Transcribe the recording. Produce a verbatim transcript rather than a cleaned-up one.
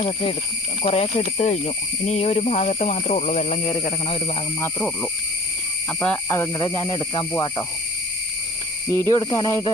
അതൊക്കെ എടു കുറേയൊക്കെ എടുത്തു കഴിഞ്ഞു. ഇനി ഈ ഒരു ഭാഗത്ത് മാത്രമേ ഉള്ളൂ, വെള്ളം കയറി കിടക്കണ ഒരു ഭാഗം മാത്രമേ ഉള്ളൂ. അപ്പോൾ അതും കൂടെ ഞാൻ എടുക്കാൻ പോവാട്ടോ. വീഡിയോ എടുക്കാനായിട്ട്.